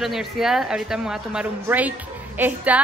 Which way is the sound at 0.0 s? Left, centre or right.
Centre.